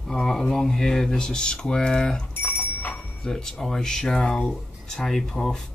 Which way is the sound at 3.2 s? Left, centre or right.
Centre.